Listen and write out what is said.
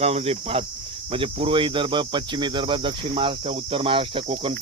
भागामध्ये पाच म्हणजे पूर्व विदर्भ, पश्चिम विदर्भ, दक्षिण महाराष्ट्र, उत्तर महाराष्ट्र, कोकण.